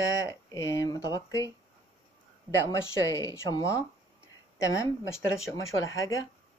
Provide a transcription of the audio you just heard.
متبقي ده قماش شمواه، تمام، ما اشتريتش قماش ولا حاجة.